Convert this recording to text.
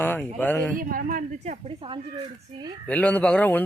இங்கே பாருங்க, பெரிய மரமா இருந்துச்சு, அப்படியே சாஞ்சு போயிடுச்சு. வெளில வந்து பார்க்குறோம்.